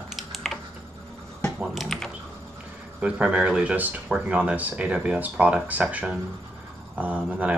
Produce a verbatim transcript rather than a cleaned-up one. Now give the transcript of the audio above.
One moment. It was primarily just working on this A W S product section, um, and then I